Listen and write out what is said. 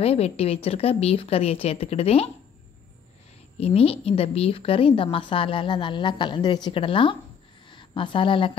வெட்டி வச்சுருக்க பீஃப் கறியை சேர்த்துக்கிடுதேன். இனி இந்த பீஃப் கறி இந்த மசாலாலாம் நல்லா கலந்து வச்சுக்கிடலாம். மசாலாவில்.